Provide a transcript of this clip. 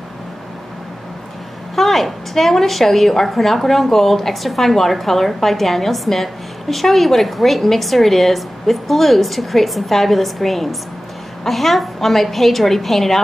Hi, today I want to show you our Quinacridone Gold Extra Fine Watercolor by Daniel Smith and show you what a great mixer it is with blues to create some fabulous greens. I have on my page already painted out.